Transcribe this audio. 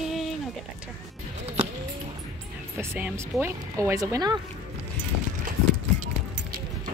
I'll get back to her. For Sam's boy, always a winner.